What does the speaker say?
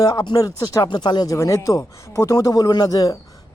আপনার চেষ্টা আপনি চালিয়ে যাবেন, এই তো। প্রথমত বলবেন না যে।